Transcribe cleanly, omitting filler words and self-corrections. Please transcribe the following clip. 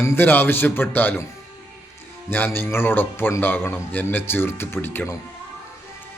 എന്തൊരാവശ്യപ്പെട്ടാലും ഞാൻ നിങ്ങളോടൊപ്പം ഉണ്ടാകണം, എന്നെ ചേർത്ത് പിടിക്കണം.